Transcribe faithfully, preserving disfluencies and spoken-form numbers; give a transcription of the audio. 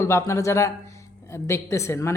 বলবো আপনারা যারা দেখতেছেন, মানে।